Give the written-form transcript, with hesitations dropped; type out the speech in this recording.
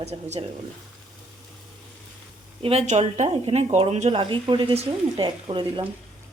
ভাজা হয়ে যাবে বলে। এবার জলটা এখানে গরম জল আগেই করে রেখেছিলাম, এটা অ্যাড করে দিলাম।